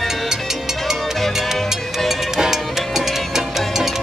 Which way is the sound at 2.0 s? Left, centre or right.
Centre.